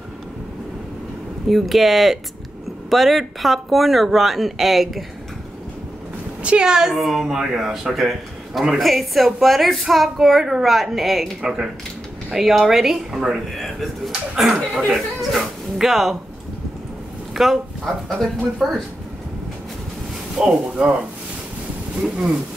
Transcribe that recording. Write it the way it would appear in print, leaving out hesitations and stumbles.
You get buttered popcorn or rotten egg. Cheers! Oh my gosh, okay. I'm going to go. Okay, so buttered popcorn or rotten egg. Okay. Are you all ready? I'm ready. Yeah, let's do it. Okay, let's go. Go. Go. I think you went first. Oh my god. Mm-mm.